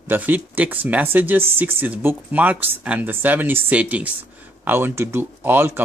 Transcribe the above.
The fifth text messages, six is bookmarks, and the seven is settings. I want to do all.